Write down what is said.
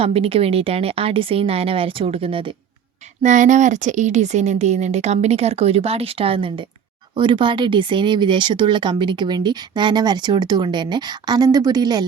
കമ്പനിക്ക് വേണ്ടിയിട്ടാണ് ആ ഡിസൈൻ നയന വരച്ചു കൊടുക്കുന്നത്. നയന വരച്ച ഈ ഡിസൈൻ എന്ത് ചെയ്യുന്നുണ്ട്, കമ്പനിക്കാർക്ക് ഒരുപാട് ഇഷ്ടമാകുന്നുണ്ട്. ഒരുപാട് ഡിസൈൻ വിദേശത്തുള്ള കമ്പനിക്ക് വേണ്ടി നയന വരച്ചു കൊടുത്തുകൊണ്ട് തന്നെ അനന്തപുരിയിലെ.